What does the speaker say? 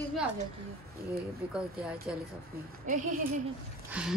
Because they are jealous of me.